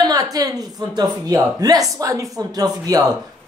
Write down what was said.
Maten ni fun tan figure out. Lèswa ni fun tan figure out.